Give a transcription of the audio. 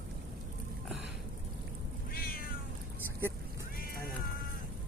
Sakit. Ano?